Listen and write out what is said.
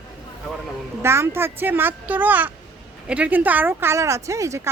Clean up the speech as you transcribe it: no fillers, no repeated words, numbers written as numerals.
দাম থাকছে মাত্র, এটার কিন্তু আরও কালার আছে, এই যে।